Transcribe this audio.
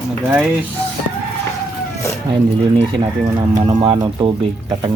Na guys. Ayun, nilinisin natin muna ng mano-mano tubig.